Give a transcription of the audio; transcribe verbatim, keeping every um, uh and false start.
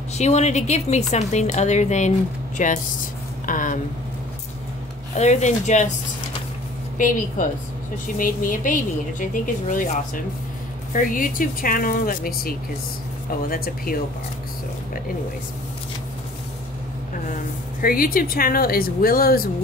She wanted to give me something other than just, um, other than just baby clothes. So she made me a baby, which I think is really awesome. Her YouTube channel, let me see, because, oh, well, that's a P O box. So, but anyways. Um, her YouTube channel is Willow's.